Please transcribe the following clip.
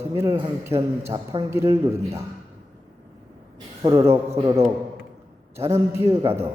터미널 한켠 자판기를 누른다. 호로록 호로록 잔은 비어가도.